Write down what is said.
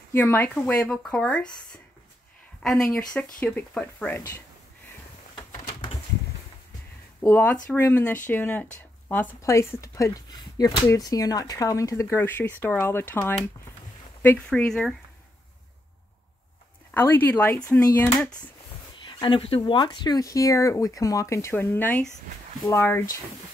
Your microwave, of course, and then your 6 cubic foot fridge. Lots of room in this unit. Lots of places to put your food so you're not traveling to the grocery store all the time. Big freezer. LED lights in the units. And if we walk through here, we can walk into a nice large